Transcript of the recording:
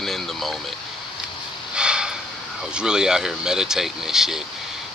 In the moment. I was really out here meditating and shit.